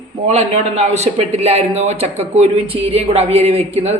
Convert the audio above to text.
മോൾ എന്നോടൊന്നും ആവശ്യപ്പെട്ടില്ലായിരുന്നോ ചക്കക്കുരുവും ചീരയും കൂടെ അവിയൽ വെക്കുന്നത്.